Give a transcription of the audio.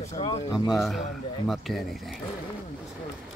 I'm up to anything.